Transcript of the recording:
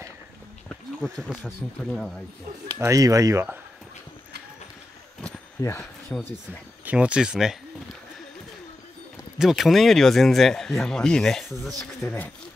ちょこちょこ写真撮りながら行きます。あ、いいわいいわ。いや、気持ちいいですね。気持ちいいですね。でも去年よりは全然いや、まあいいね。涼しくてね。